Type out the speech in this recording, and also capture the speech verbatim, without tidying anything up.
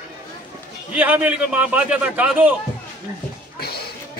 ఈ హామీలకు మా బాధ్యత కాదు.